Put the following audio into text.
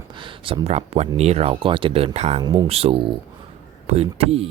สำหรับวันนี้เราก็จะเดินทางมุ่งสู่ พื้นที่